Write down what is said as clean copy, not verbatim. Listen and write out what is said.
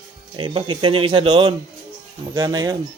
Eh, bakit yan yung isa doon? Magana yon.